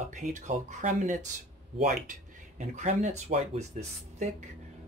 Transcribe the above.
A paint called Cremnitz White. And Cremnitz White was this thick,